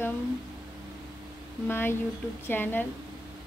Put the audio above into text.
My YouTube channel.